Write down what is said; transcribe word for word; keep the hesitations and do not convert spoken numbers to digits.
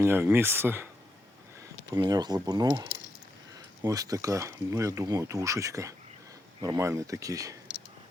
Поміняв місце, поміняв глибину. Ось така, ну, я думаю, двушечка. Нормальний такий.